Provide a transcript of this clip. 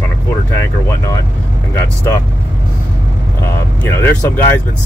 On a quarter tank or whatnot and got stuck. You know, there's some guys been